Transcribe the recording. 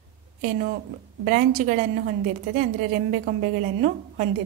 ಏನು ಬ್ರ್ಯಾಂಚ್ಗಳನ್ನು ಹೊಂದಿರ್ತದೆ, ಅಂದರೆ ರೆಂಬೆ ಕೊಂಬೆಗಳನ್ನು ಹೊಂದಿರ್ತದೆ.